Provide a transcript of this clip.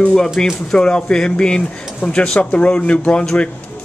Being from Philadelphia, him being from just up the road in New Brunswick.